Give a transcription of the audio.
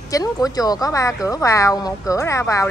Chính của chùa có 3 cửa vào, một cửa ra vào.